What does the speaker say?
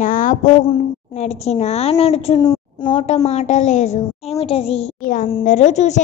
పోగును, నడిచినా నడుచును, నోట మాట లేదు. ఏమిటది? ఇది అందరూ చూసే.